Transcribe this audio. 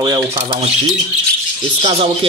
É o casal antigo. Esse casal aqui.